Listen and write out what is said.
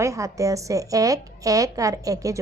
হাতে আছে 1, 1 আর একে।